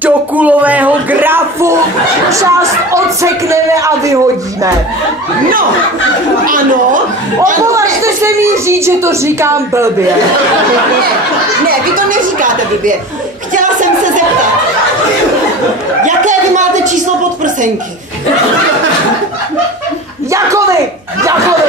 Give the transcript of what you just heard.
Do kulového grafu část odsekneme a vyhodíme. No, ano. Opovažte se mi říct, že to říkám blbě. Ne, vy to neříkáte blbě. Chtěla jsem se zeptat, jaké vy máte číslo podprsenky? Jako vy, jako vy.